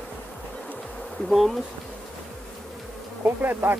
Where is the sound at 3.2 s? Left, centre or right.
Right.